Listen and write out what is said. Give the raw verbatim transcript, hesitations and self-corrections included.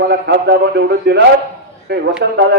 मला खासदार म्हणून निवडून दिलं ते वसंतदादा.